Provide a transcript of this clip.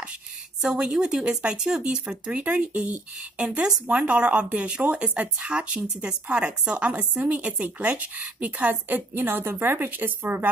So what you would do is buy two of these for $3.38, and this $1 off digital is attaching to this product. So I'm assuming it's a glitch because it, you know, the verbiage is for